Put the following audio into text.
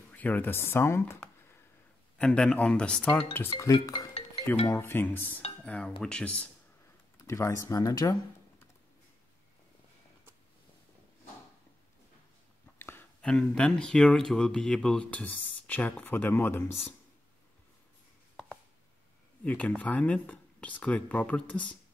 Here the sound, and then on the start just click a few more things, which is device manager. And then here you will be able to check for the modems. You can find it, just click properties.